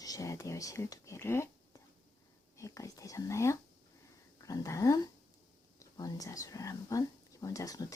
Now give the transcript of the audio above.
주셔야 돼요. 실 두 개를. 여기까지 되셨나요? 그런 다음 기본 자수를 한번, 기본 자수 노트.